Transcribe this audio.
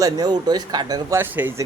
নিয়ে উঠোস খাটের পর সেই যে।